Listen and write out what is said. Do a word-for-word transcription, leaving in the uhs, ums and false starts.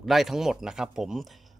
ได้ทั้งหมดนะครับผม